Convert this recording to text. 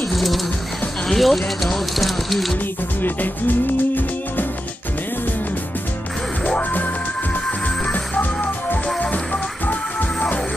いいよ。